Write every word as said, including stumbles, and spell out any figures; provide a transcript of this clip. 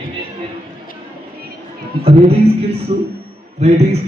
Reading skills, writing.